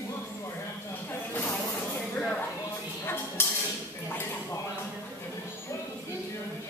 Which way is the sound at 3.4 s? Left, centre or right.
Left.